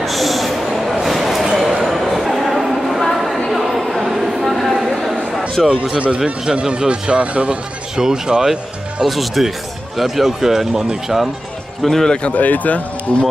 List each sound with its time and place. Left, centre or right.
0.0 s a sound: centre
5.6 s speech: centre
5.9 s speech: right
7.9 s speech: centre
9.0 s speech: centre
11.8 s speech: centre
12.1 s speech: left
12.4 s speech: left
13.1 s speech: left